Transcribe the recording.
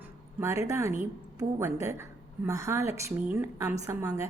மருதாணி பூ வந்து மகாலட்சுமியின் அம்சமாங்க.